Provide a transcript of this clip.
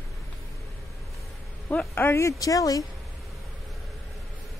Where are you, Jelly?